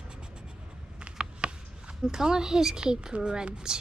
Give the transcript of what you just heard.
And color his cape red.